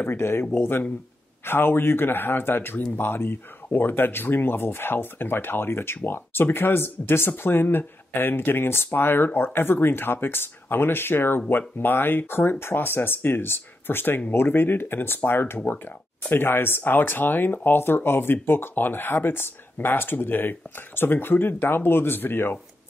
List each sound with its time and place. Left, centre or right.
0.0 s speech: left